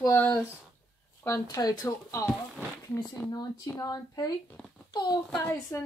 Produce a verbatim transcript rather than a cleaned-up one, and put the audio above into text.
Was grand total of, can you see, ninety-nine p, four thousand.